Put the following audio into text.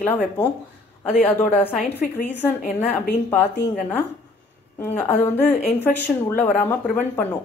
வைப்போம். அதோட scientific reason என்ன அப்படின்னு பார்த்தீங்கன்னா, அது வந்து இன்ஃபெக்ஷன் உள்ளே வராமல் ப்ரிவெண்ட் பண்ணும்.